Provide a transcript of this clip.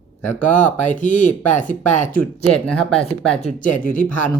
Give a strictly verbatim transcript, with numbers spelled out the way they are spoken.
แล้วก็ไปที่ แปดสิบแปดจุดเจ็ด นะครับ แปดสิบแปดจุดเจ็ด อยู่ที่